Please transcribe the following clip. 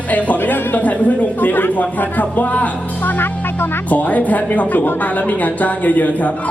เอ็มขออนุญาตเป็นตัวแทนเพื่อนๆวงเพลงอวยพรแพทครับว่า ตอนนั้นไปตอนนั้น ขอให้แพทมีความสุขมากๆและมีงานจ้างเยอะๆครับ